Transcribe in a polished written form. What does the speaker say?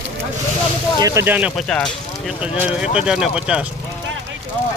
1050, 1050.